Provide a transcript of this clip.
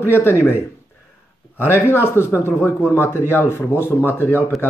Prietenii mei, revin astăzi pentru voi cu un material frumos, un material pe care